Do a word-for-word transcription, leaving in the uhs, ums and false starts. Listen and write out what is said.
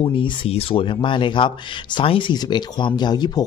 คู่นี้สีสวยมากๆเลยครับไซส์ สี่สิบเอ็ด ความยาว ยี่สิบหก